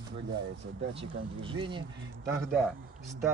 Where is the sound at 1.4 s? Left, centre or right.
Centre.